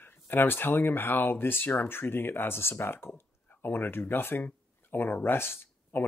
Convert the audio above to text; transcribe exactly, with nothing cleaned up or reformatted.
And I was telling him how this year I'm treating it as a sabbatical. I wanna do nothing. I wanna rest. I wanna